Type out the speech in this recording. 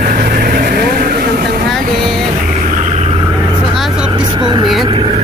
Hello, magandang tanghali. So as of this moment,